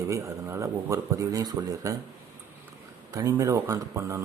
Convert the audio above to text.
அதனால் ஒவ்வொரு பதிவுலையும் சொல்லிடுறேன். தனிமையில் உட்காந்து பண்ணணும்.